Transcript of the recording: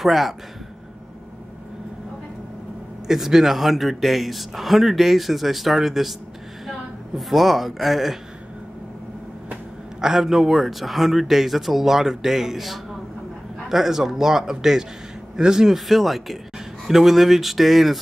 Crap. Okay. It's been 100 days. 100 days since I started this vlog. I have no words. 100 days. That's a lot of days. Okay, I'll go and come back. That is a lot of days. It doesn't even feel like it. You know, we live each day and it's